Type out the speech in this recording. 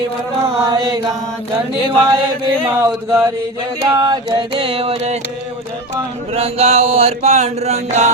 आएगा धरणी वाये भीमा उद्गारी जगा. जय देव जय देव जय पांडुरंगा, ओ हर पांडुरंगा.